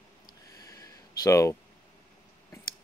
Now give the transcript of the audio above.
So.